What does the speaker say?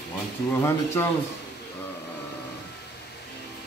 1 to 100 challenge.